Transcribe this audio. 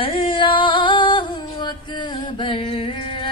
Allahu Akbar.